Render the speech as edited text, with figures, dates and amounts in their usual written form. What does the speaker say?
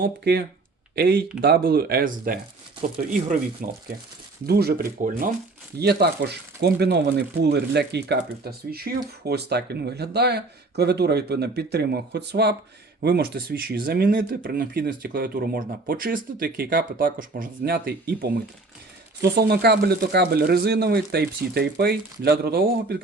Кнопки AWSD, тобто ігрові кнопки. Дуже прикольно. Є також комбінований пулер для кейкапів та свічів. Ось так він виглядає. Клавіатура, відповідно, підтримує HotSwap. Ви можете свічі замінити. При необхідності клавіатуру можна почистити, кейкапи також можна зняти і помити. Стосовно кабелю, то кабель резиновий Type-C, Type-A для дротового підключення.